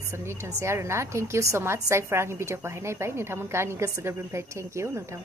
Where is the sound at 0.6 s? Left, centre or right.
Right.